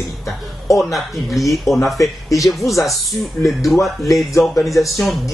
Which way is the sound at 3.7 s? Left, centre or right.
Centre.